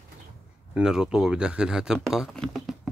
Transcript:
أن الرطوبة بداخلها تبقى.